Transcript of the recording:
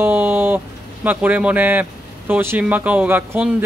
まあ、これもね、東進マカオが混んで。